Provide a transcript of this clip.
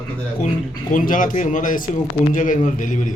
কোন কোন জায়গা থেকে ওনারা এসে এবং কোন জায়গায় ওনারা ডেলিভারি?